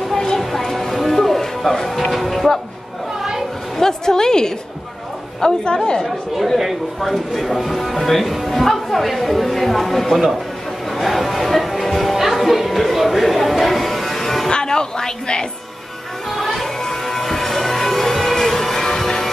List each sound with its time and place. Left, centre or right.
0.1 s a sound: centre
0.4 s music: centre
3.7 s a woman's voice: centre
6.0 s speech: centre
10.9 s music: centre
14.5 s a sound: left
16.3 s music: centre